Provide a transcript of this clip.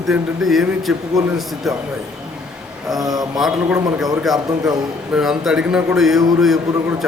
ఏంటంటే ఏమీ చెప్పుకోలేని స్థితి అమ్మాయి. మాటలు కూడా మనకు ఎవరికి అర్థం కావు. మేము ఎంత అడిగినా కూడా ఏ ఊరు ఏ ఊరు కూడా.